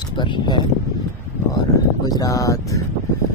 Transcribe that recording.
पर है और गुजरात।